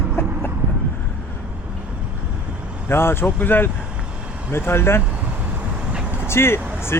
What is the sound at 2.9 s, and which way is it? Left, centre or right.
Speech, left.